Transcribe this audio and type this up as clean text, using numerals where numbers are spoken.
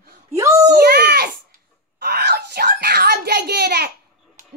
Yo! Yes! Oh, shoot now! I'm taking it.